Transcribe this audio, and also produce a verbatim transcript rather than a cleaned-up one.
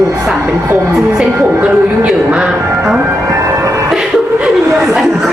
สันเป็นคม เส้นผมก็ดูยุ่งเหยิงมาก เอ้า